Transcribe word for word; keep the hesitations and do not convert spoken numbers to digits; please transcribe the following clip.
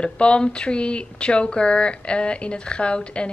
De Palm Tree choker uh, in het goud en